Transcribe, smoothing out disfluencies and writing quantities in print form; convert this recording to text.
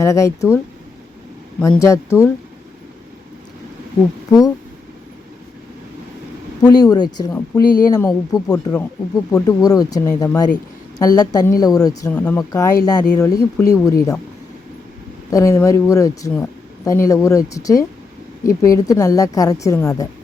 மிளகாய்த்தூள், மஞ்சாத்தூள், உப்பு, புளி ஊற வச்சுருங்க. புளியிலேயே நம்ம உப்பு போட்டுருவோம். உப்பு போட்டு ஊற வச்சிடணும். இதை மாதிரி நல்லா தண்ணியில் ஊற வச்சுருங்க. நம்ம காயெல்லாம் அரியிற வரைக்கும் புளி ஊறிடும். பாருங்க, இந்த மாதிரி ஊற வச்சுருங்க. தண்ணியில் ஊற வச்சுட்டு இப்போ எடுத்து நல்லா கரைச்சிருங்க அதை.